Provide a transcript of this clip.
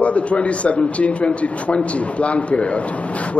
Over the 2017-2020 plan period, we